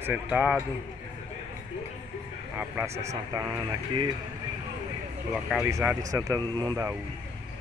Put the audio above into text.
Sentado, a Praça Santa Ana aqui, localizada em Santana do Mundaú.